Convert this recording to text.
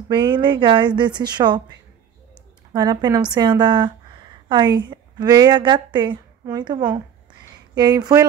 Bem legais desse shopping. Vale a pena você andar aí. VHT, muito bom. E aí foi.